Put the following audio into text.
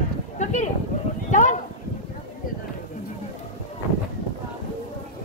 Ke kiri. Jalan.